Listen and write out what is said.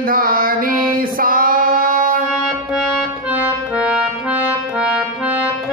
धा नी सा।